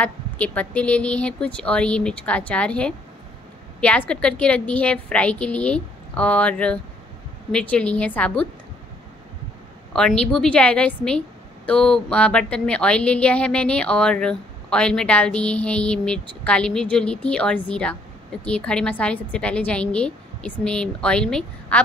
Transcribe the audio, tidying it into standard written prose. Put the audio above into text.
के पत्ते ले लिए हैं कुछ, और ये मिर्च का अचार है। प्याज कट करके रख दी है फ्राई के लिए, और मिर्चें ली हैं साबुत, और नींबू भी जाएगा इसमें। तो बर्तन में ऑयल ले लिया है मैंने, और ऑयल में डाल दिए हैं ये मिर्च, काली मिर्च जो ली थी, और ज़ीरा, क्योंकि ये खड़े मसाले सबसे पहले जाएंगे इसमें ऑयल में। आप।